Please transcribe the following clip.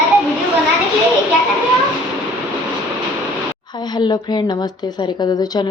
Video बनाने के लिए क्या कर रहे हो? Hi, hello friend, Namaste. Sarika Jadhav channel.